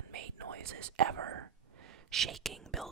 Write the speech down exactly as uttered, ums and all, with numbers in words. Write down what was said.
Made noises ever, shaking buildings.